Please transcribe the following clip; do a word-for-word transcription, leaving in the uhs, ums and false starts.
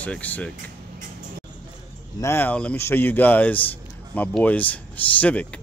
Sick, sick. Now, let me show you guys my boy's Civic.